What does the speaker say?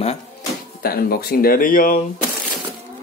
Kita unboxing dari yang.